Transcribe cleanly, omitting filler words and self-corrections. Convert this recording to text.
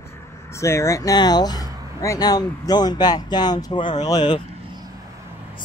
Say right now I'm going back down to where I live.